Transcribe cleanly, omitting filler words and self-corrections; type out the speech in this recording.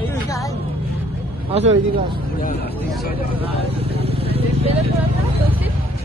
আসো এদিকে আসো।